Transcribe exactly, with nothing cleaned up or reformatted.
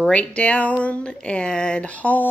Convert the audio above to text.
Breakdown and haul.